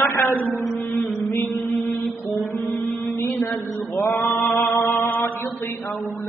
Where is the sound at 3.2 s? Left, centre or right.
Left.